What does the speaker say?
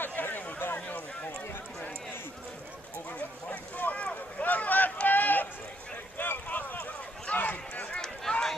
Over in the.